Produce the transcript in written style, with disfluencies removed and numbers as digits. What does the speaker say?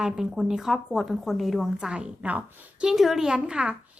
นเป็นคนในครอบครัวเป็นคนในดวงใจเนาะคิงถือเหรียญค่ะ